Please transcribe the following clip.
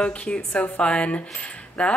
So cute, so fun. That